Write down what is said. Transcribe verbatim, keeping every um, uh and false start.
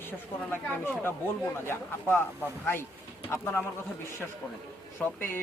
বিশ্বাস করা লাগবে আমি সেটা বলবো না যে আপা বা ভাই আপনারা আমার কথা বিশ্বাস করেন। শপে।